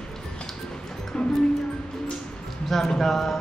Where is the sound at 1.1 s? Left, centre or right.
Centre.